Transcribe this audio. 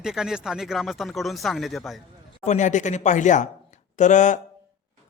ठिकाणी स्थानिक ग्रामस्थांकडून सांगण्यात येत आहे. आपण या ठिकाणी पाहिल्या तर.